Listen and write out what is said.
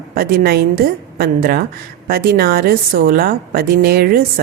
15 15, 16 16, 17.